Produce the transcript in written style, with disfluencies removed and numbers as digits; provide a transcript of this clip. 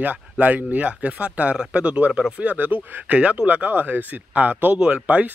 La dignidad, qué falta de respeto tú eres. Pero fíjate tú que ya tú le acabas de decir a todo el país.